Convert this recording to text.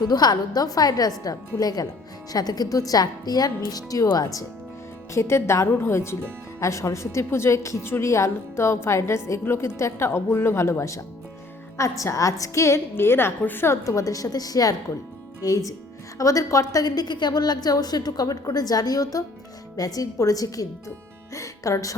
শুধু আলুর দম ফ্রাইড রাইসটা ভুলে গেলাম, সাথে কিন্তু চাটনি আর মিষ্টিও আছে। খেতে দারুণ হয়েছিল। আর সরস্বতী পুজোয় খিচুড়ি, আলুর দম, ফ্রাইড রাইস এগুলো কিন্তু একটা অমূল্য ভালোবাসা। আচ্ছা, আজকের মেন আকর্ষণ তোমাদের সাথে শেয়ার করি। এই যে আমাদের কর্তাগিন্নিকে কেমন লাগছে অবশ্যই একটু কমেন্ট করে জানিও তো। ম্যাচিং পড়েছে কিন্তু, কারণ।